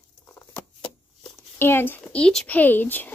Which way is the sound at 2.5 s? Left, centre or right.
Left.